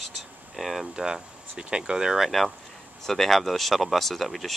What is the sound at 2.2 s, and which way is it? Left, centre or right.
Speech, centre.